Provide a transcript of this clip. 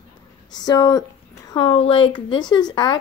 So, like, this is